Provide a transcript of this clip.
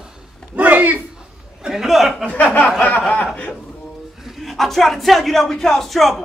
Breathe. And look. I try to tell you that we cause trouble.